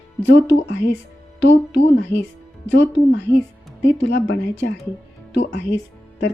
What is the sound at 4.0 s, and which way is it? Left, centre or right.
Speech, left.